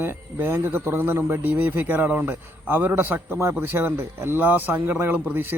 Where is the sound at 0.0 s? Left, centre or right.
Right.